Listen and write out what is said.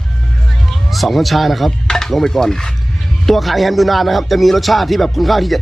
2 ช้อนชานะครับ ลงไปก่อน ตัวขายแฮมยูนานนะครับ จะมีรสชาติที่แบบค่อนข้างที่จะ